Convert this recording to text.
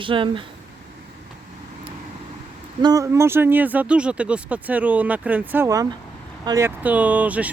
No może nie za dużo tego spaceru nakręcałam, ale jak to żeśmy